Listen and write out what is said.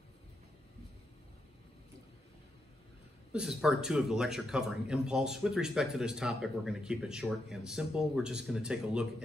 This is part two of the lecture covering impulse. With respect to this topic, we're going to keep it short and simple. We're just going to take a look